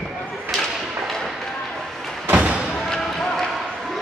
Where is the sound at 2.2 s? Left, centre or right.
Right.